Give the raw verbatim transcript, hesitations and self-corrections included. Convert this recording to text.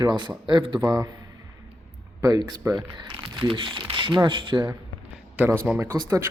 Klasa F dwa, P X P dwieście trzynaście. Teraz mamy kosteczkę.